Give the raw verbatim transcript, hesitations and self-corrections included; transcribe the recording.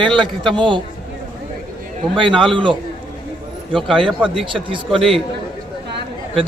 ఏళ్ల క్రితము తొంభై నాలుగులో ఈ యొక్క అయ్యప్ప దీక్ష తీసుకొని. పెద్ద.